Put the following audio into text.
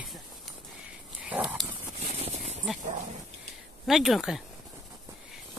Да. Найденка.